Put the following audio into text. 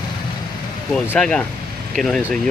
Gonzaga, que nos enseñó.